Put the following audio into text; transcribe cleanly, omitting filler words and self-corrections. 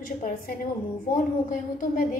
जो पर्सन है वो मूव ऑन हो गए हो, तो मैं देख।